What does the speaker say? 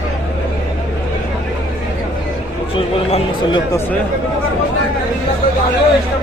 প্রচুর পরিমাণ মুসল্লি হচ্ছে।